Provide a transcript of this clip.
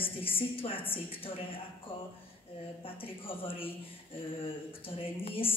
Z tých situácií, ktoré, ako Patrik hovorí, ktoré nie